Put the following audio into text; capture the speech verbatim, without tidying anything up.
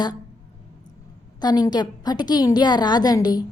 తను ఇంకెప్పటికీ ఇండియా రాదండి.